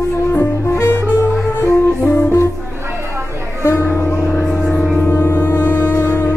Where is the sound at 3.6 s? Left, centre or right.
Left.